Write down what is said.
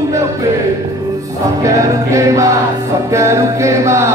Meu peito, só quero queimar, só quero queimar.